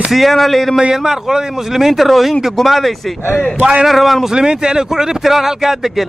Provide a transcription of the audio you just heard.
Siyeena la yidhi Myanmar qoladii muslimiinta Rohingya gumaadaysay, waxayna rabaan muslimiinta inay ku cirib tiraan halkaa deggan.